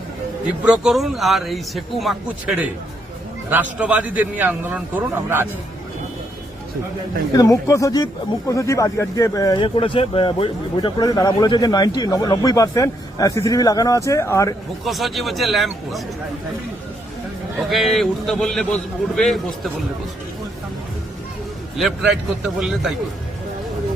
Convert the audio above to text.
তীব্র করুন আর এই সেকু মাকু ছেড়ে রাষ্ট্রবাদীদের নিয়ে আন্দোলন করুন, আমরা আছি। কিন্তু মুখ্য সচিব আজকে ইয়ে করেছে, বৈঠক করেছে, তারা বলেছে যে 90% সিসিটিভি লাগানো আছে। আর মুখ্য সচিব হচ্ছে ল্যাম্প পোস্ট, ওকে উঠতে বললে উঠবে, বসতে বললে বসবে, লেফট রাইট করতে বললে তাই করবে।